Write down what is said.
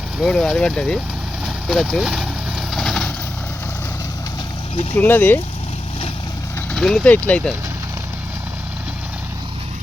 Load అది పడ్డది చూడొచ్చు. ఇట్లున్నది, దున్నితే ఇట్లయితుంది.